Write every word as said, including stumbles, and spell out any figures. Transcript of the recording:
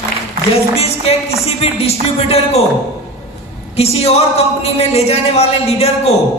यसबीज के किसी भी डिस्ट्रीब्यूटर को किसी और कंपनी में ले जाने वाले लीडर को।